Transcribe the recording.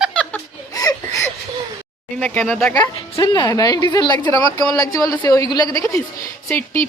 না কেন টাকা শোন না, 90s-এর লাগছে না, আমার কেমন লাগছে বলতো? সে ওইগুলোকে দেখেছিস, সেই টিপ।